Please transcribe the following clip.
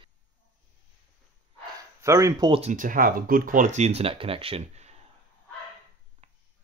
Very important to have a good quality internet connection.